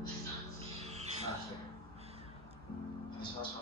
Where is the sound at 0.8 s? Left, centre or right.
Centre.